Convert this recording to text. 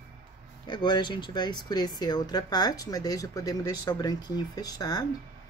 E agora, a gente vai escurecer a outra parte, mas daí já podemos deixar o branquinho fechado.